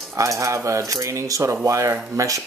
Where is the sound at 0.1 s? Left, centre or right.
Right.